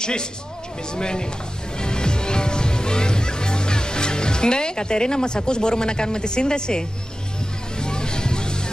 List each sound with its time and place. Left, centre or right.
0.0 s speech: left
1.8 s music: left